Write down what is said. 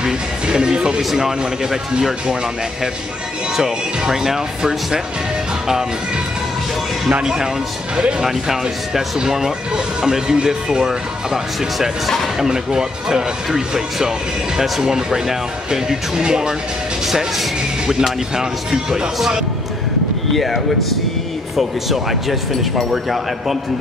Gonna be focusing on when I get back to New York, going on that heavy. So right now, first set, 90 pounds, 90 pounds, that's the warm up. I'm gonna do this for about 6 sets. I'm gonna go up to 3 plates. So that's the warm up right now. Gonna do 2 more sets with 90 pounds, 2 plates. Yeah, let's see, focus. So I just finished my workout. I bumped into